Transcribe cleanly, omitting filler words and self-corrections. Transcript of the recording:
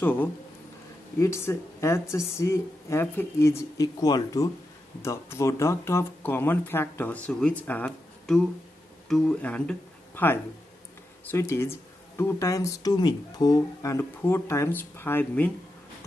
So its HCF is equal to the product of common factors, which are 2, 2 and 5. So it is 2 times 2 mean 4 and 4 times 5 mean